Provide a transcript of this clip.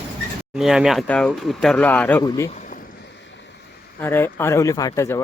आणि आम्ही आता उतरलो आरवली, अरे आरवली फाटाजवळ.